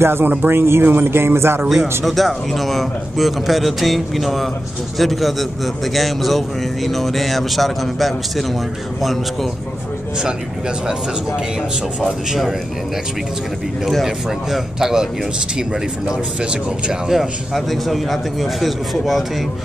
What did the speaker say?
Guys want to bring even when the game is out of reach? Yeah, no doubt. You know, we're a competitive team. You know, just because the game was over and, you know, they didn't have a shot of coming back, we still didn't want them to score. Sean, you guys have had physical games so far this year, and next week it's going to be no different. Yeah. Talk about, you know, is this team ready for another physical challenge? Yeah, I think so. You know, I think we're a physical football team.